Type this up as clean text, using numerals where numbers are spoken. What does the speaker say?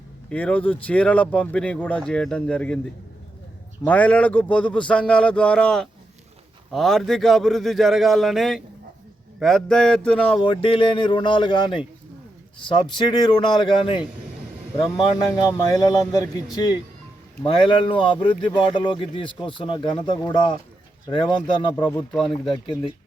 ఈరోజు చీరల పంపిణీ కూడా చేయటం జరిగింది. మహిళలకు పొదుపు సంఘాల ద్వారా ఆర్థిక అభివృద్ధి జరగాలని పెద్ద ఎత్తున వడ్డీ లేని రుణాలు కానీ, సబ్సిడీ రుణాలు కానీ బ్రహ్మాండంగా మహిళలందరికీ ఇచ్చి మహిళలను అభివృద్ధి బాటలోకి తీసుకొస్తున్న ఘనత కూడా రేవంత్ అన్న ప్రభుత్వానికి దక్కింది.